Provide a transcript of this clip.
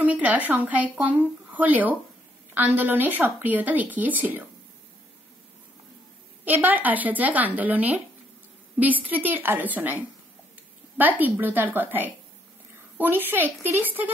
শ্রমিকরা সংখ্যায় কম হলেও আন্দোলনে সক্রিয়তা দেখিয়েছিল। এবার আসা যাক আন্দোলনের বিস্তৃতির আলোচনায় বা তীব্রতার কথায়। 1931 থেকে